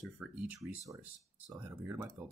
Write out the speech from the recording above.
For each resource. So I'll head over here to my filter.